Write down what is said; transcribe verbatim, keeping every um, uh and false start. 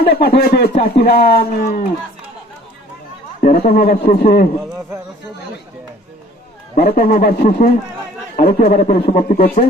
পাঠিয়ে দিয়ে চারটি রান। তেরোতম ওভার শেষে, বারোতম ওভার শেষে আরেকটি ওভারে পরিসমাপ্তি করছে।